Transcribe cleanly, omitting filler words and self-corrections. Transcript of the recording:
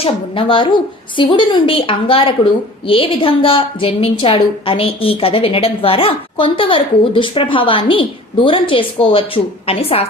ఉన్నవారు శివుడి నుండి అంగారకుడు ఏ విధంగా జన్మించాడు అనే ఈ కథ వినడం ద్వారా కొంతవరకు దుష్ప్రభావాన్ని దూరం చేసుకోవచ్చు అని.